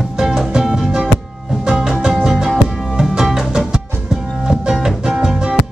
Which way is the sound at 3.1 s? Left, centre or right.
Centre.